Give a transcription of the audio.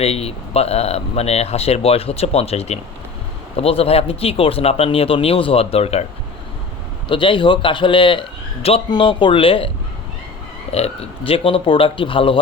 এই মানে হাঁসের বয়স হচ্ছে 50 দিন। তো বলছে ভাই আপনি কী করছেন, আপনার নিয়ে তো নিউজ হওয়ার দরকার। তো যাই হোক, আসলে যত্ন করলে যে কোনো প্রোডাক্টই ভালো হয়।